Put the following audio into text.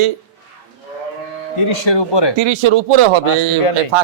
30-এর উপরে। 30-এর উপরে হবে।